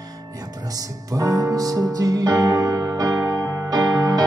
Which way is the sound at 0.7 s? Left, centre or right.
Right.